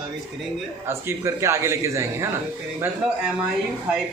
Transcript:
आगे करेंगे, स्किप करके आगे लेके जाएंगे, है ना। मतलब MI 5।